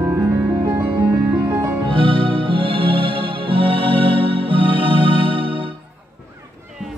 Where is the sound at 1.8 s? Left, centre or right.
Right.